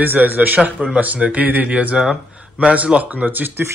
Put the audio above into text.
İzləyicilər, şərh bölməsində qeyd eləyəcəm. Mənzil haqqında ciddi.